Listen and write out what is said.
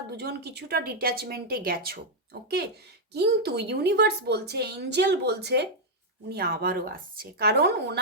দুজন কিছুটা ডিট্যাচমেন্টে গেছো, ওকে? কিন্তু ইউনিভার্স বলছে, এঞ্জেল বলছে, উনি আবারও আসছে, কারণ।